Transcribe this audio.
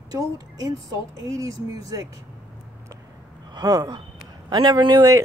Don't insult 80s music. Huh. I never knew it.